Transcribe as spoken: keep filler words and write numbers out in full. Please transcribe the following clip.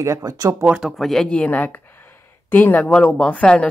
Vagy csoportok, vagy egyének tényleg valóban felnőtt.